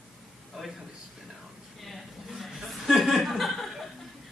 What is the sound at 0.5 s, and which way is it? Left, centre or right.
Speech, centre.